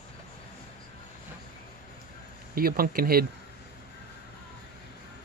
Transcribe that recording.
Are you a pumpkin head?